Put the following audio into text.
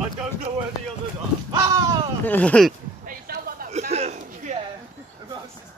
I don't know where the others are. Ah! Hey, you sound like that man. Yeah.